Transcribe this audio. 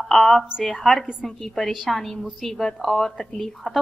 आपसे हर किस्म की परेशानी, मुसीबत और तकलीफ़ ख़त्म।